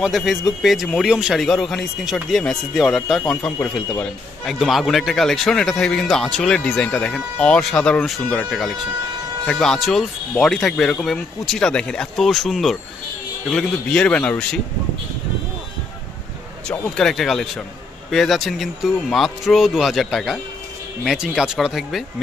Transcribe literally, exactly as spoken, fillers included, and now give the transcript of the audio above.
আমাদের Facebook page Mariam শাড়িঘর, ওখানে screenshot দিয়ে মেসেজ দিয়ে অর্ডারটা কনফার্ম করে ফেলতে পারেন। একদম আগুন একটা কালেকশন। এটা থাকবে কিন্তু আঁচলের ডিজাইনটা দেখেন, অসাধারণ সুন্দর একটা কালেকশন থাকবে। আঁচল বডি থাকবে এরকম এবং কুচিটা দেখেন এত সুন্দর। এগুলো কিন্তু বিয়ের বেনারসি, চমৎকার একটা কালেকশন পেয়ে যাচ্ছেন কিন্তু মাত্র দু হাজার টাকা। ম্যাচিং কাজ করা থাকবে।